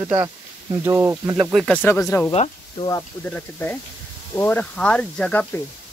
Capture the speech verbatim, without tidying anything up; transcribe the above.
छोटा जो मतलब कोई कचरा वचरा होगा तो आप उधर रख सकता है। और हर जगह पे।